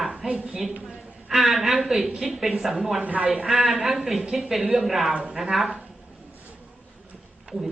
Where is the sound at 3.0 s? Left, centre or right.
Right.